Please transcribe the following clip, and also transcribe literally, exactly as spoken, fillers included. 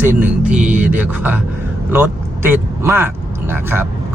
ส้นหนึ่งที่เรียกว่ารถติดมากนะครับ